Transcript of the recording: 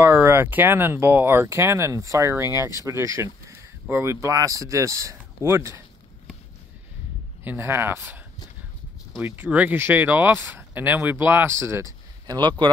Our cannonball, our cannon firing expedition, where we blasted this wood in half. We ricocheted off and then we blasted it. And look what